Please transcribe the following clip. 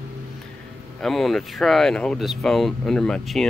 I'm going to try and hold this phone under my chin.